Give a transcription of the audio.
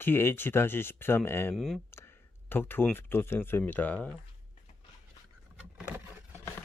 TH-13M 덕트 온습도 센서입니다.